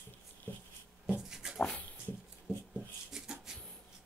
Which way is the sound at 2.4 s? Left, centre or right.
Centre.